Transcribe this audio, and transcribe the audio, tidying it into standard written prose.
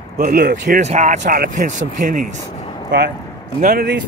But look, here's how I try to pinch some pennies, right? None of these